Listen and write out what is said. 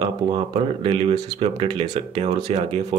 आप वहाँ पर डेली बेसिस पे अपडेट ले सकते हैं और उसे आगे।